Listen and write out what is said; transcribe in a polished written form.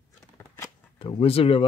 The Wizard of